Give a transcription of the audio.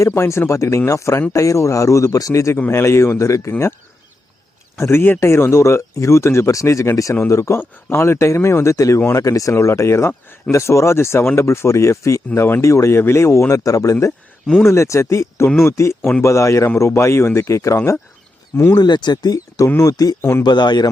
Tyre பாயிண்ட்ஸ்னு பார்த்துக்கிட்டிங்கன்னா front tyre ஒரு 60%க்கு மேலேயே வந்து இருக்குங்க. ரியர் டயர் வந்து ஒரு 25% கண்டிஷன் வந்து இருக்கும். நாலு டயருமே வந்து தெளிவான கண்டிஷனில் உள்ள டயர் தான். இந்த ஸ்வராஜ் 744 FE இந்த வண்டியுடைய விலை ஓனர் தரப்புலேருந்து 3,99,000 ரூபாய் வந்து கேட்குறாங்க. 3,99,000.